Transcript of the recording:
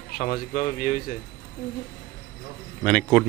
সামাজিকভাবে বিয়ে হয়েছে? মানে কোর্ট।